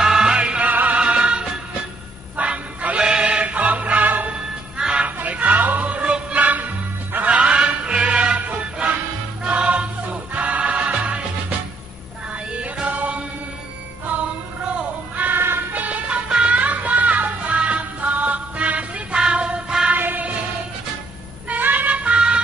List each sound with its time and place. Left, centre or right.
0.0 s music: centre; by 4.3 s right
4.3 s music: centre
5.0 s music: right
7.2 s music: right
12.8 s chant: right
15.1 s music: right; by 19.9 s centre
19.9 s music: right
21.5 s music: right